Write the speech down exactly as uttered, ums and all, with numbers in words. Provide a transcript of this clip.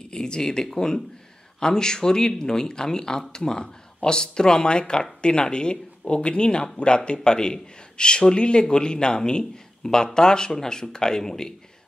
এই যে দেখুন, আমি শরীর নই, আমি আত্মা, অস্ত্র আমায় কাটতে নারে, অগ্নি না পুড়াতে পারে, সলিলে গলি না আমি, বাতাসও না শুকায় মোরে।